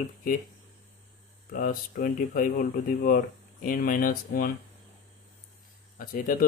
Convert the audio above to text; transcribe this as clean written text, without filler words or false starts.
K plus 25 whole to the power n minus one। আচ্ছা, এটা তো।